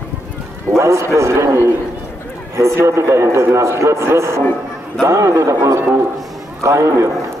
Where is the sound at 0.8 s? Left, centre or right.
Right.